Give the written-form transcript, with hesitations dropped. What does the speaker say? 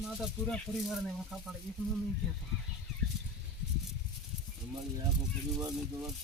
માતા પૂરા પરિવારને વખા પાડે, એકનું નહીં કહેતો. અમારી આખો પરિવારની તો વાત.